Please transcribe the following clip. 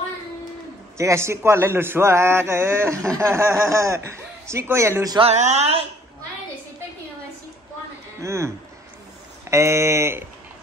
这个西瓜来录说啊，个西瓜也录说啊。嗯，哎。